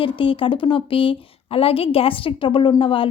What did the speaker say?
కడుపు నొప్పి, అలాగే గ్యాస్ట్రిక్ ట్రబుల్ ఉన్న వాళ్ళు.